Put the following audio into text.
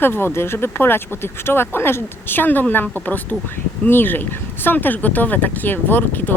Wody, żeby polać po tych pszczołach, one siądą nam po prostu niżej. Są też gotowe takie worki do